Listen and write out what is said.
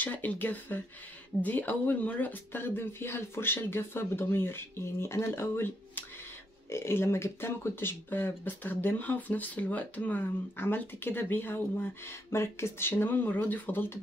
الجافة دي أول مرة استخدم فيها الفرشة الجافة بضمير. يعني أنا الأول لما جبتها ما كنتش بستخدمها، وفي نفس الوقت ما عملت كده بيها وما ركزتش، إنما المرة دي فضلت.